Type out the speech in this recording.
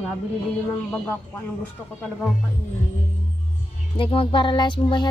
Nabili-bili man baga ko anong gusto ko talagang kainin. Hindi ko magparalyze mo ba?